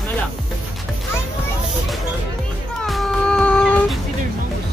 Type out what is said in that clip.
Na lang.